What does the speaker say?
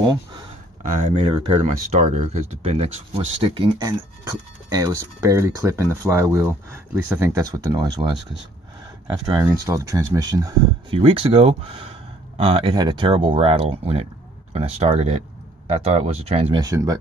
I made a repair to my starter because the Bendix was sticking and it was barely clipping the flywheel. At least I think that's what the noise was, because after I reinstalled the transmission a few weeks ago, it had a terrible rattle when I started it. I thought it was a transmission, but